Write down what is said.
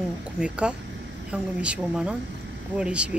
구매가 현금 25만원, 9월 22일.